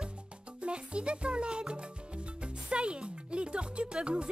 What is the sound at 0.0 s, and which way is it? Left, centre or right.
Music, right.